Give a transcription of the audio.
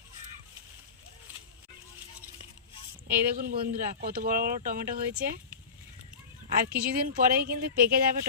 এই দেখুন বন্ধুরা, কত বড় বড় টমেটো হয়েছে, আর কিছুদিন পরেই কিন্তু পেকে যাবে।